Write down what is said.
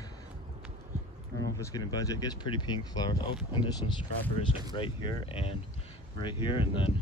I don't know if it's getting buds. It gets pretty pink flowers. Oh, and there's some strawberries like right here and right here, and then